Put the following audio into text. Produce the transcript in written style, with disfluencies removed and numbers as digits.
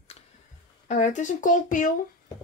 Het is een cold peel.